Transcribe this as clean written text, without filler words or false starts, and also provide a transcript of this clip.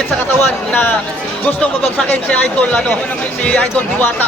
Sa katawan na gustong mabagsakin si Idol Diwata.